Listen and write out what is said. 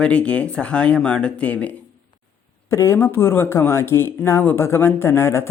ಅವರಿಗೆ ಸಹಾಯ ಮಾಡುತ್ತೇವೆ. ಪ್ರೇಮಪೂರ್ವಕವಾಗಿ ನಾವು ಭಗವಂತನ ರಥ.